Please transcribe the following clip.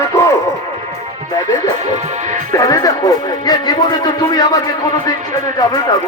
তো ভেবে দেখো, ভেবে দেখো, এ জীবনে তো তুমি আমাকে কোনোদিন ছেড়ে যাবে না।